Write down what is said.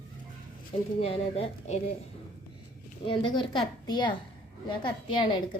എന്നിട്ട് ഞാനത് ഇത് എന്തൊക്കെ ഒരു കത്തിയാ, ഞാൻ കത്തിയാണ് എടുക്കുന്നത്.